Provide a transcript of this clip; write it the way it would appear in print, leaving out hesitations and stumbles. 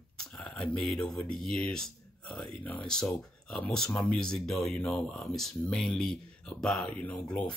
I made over the years, you know, and so most of my music, though, you know, it's mainly about, you know, glorifying.